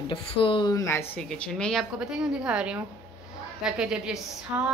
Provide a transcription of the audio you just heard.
The full messy kitchen. मैं ये आपको पता क्यों दिखा रही हूँ, ताकि जब ये।